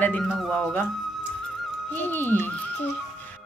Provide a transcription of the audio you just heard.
दिन में हुआ होगा।